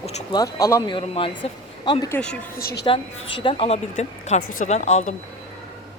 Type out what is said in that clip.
Uçuklar alamıyorum maalesef. Ama bir kere şu sushi'den alabildim. Carrefour'dan aldım.